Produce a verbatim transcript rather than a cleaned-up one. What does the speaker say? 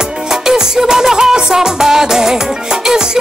If you wanna hold somebody, if you